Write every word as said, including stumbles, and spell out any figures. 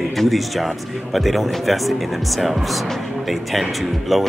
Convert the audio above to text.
They do these jobs, but they don't invest it in themselves. They tend to blow it.